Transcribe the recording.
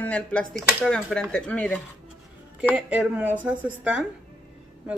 En el plastiquito de enfrente. Miren, qué hermosas están. Me